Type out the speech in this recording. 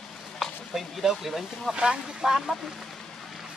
ពេលវីដេអូឃ្លីបអញជ្រោះប្រាំងបានបាត់។